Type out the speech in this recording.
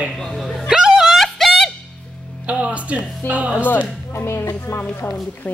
Go, Austin! Austin! See, Austin. Look, I mean, his mommy told him to clean.